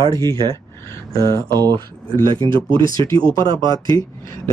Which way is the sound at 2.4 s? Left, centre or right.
Right.